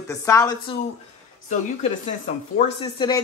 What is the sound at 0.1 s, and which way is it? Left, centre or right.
Speech, centre.